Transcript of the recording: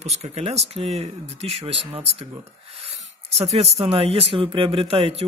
Выпуска коляски 2018 год. Соответственно, если вы приобретаете